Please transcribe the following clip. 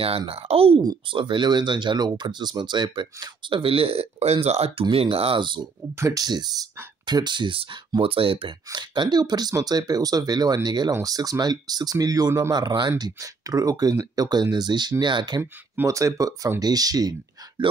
Awu, usevele wenza njalo uPatrice Motsepe, usevele wenza adume ngazo uPatrice Motsepe. Kanti uPatrice Motsepe usevele wanikela ngo-6 million wamarandi through organization yakhe, iMotsepe Foundation.